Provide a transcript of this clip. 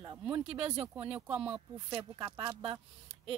Moun ki bezwen konnen kòman pou fè pou kapab.